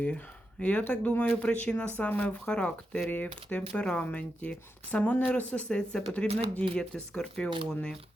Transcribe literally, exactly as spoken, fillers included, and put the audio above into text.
Я так думаю, причина саме в характері, в темпераменті. Само не розсосеться, потрібно діяти, скорпіони.